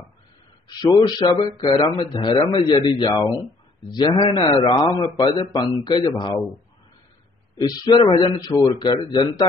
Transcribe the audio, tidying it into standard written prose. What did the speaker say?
सो सब करम धर्म जरि जाऊं, जह न राम पद पंकज भाव। ईश्वर भजन छोड़कर जनता।